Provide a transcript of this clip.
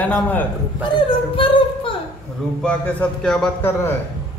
क्या नाम है? रूपा। रूपा के साथ क्या बात कर रहा है?